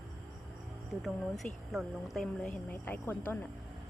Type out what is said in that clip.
ดูตรงนู้นสิ หล่นลงเต็มเลยเห็นไหมใต้โคนต้นอะ